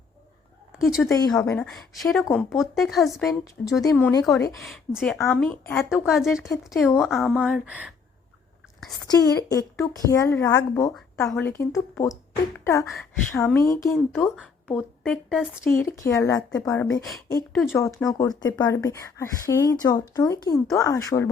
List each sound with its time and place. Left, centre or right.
0.8 s a woman's voice: centre
1.0 s a woman's voice: centre
3.8 s speech: centre
4.6 s a woman's voice: centre
9.6 s speech: centre
16.0 s speech: centre